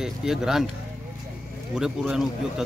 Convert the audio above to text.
એ grant પૂરેપૂરો એનો ઉપયોગ થતો.